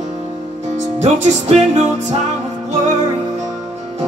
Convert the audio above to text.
So don't you spend no time with worry.